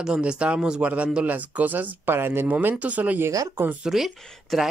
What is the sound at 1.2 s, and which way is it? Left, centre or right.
Speech, right.